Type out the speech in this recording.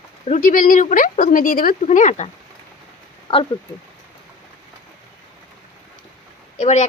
রুটি বেলনির উপরে প্রথমে দিয়ে দেবো একটুখানি আটা, অল্প একটু। এবারে।